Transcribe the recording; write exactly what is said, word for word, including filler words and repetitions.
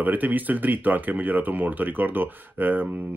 Avrete visto il dritto anche è migliorato molto, ricordo ehm,